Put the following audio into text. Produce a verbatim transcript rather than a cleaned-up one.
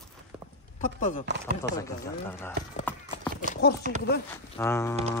Таптаза. Таптаза экен тияктарда. Корс жылкы да.